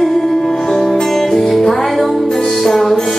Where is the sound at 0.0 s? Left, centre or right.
Centre.